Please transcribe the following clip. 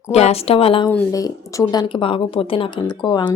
Gas stove అలా ఉండి చూడ్డానికి బాగోపోతే నాకు ఎందుకో.